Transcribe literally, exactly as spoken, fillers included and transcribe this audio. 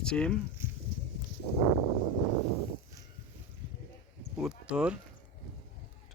পশ্চিম, উত্তর।